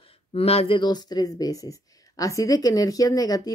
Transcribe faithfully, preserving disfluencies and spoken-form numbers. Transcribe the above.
más de dos, tres veces. Así de que energías negativas.